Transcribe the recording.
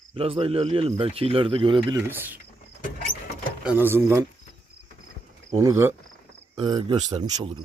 Biraz daha ilerleyelim. Belki ileride görebiliriz. En azından onu da göstermiş olurum.